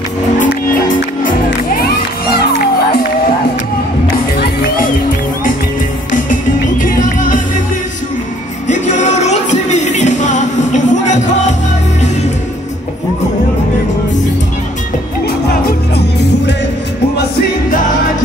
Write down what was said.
Ubwira abandi iby'ijuru, ibyo urutse imitima, uvuge ko ari kure mu basindagiye.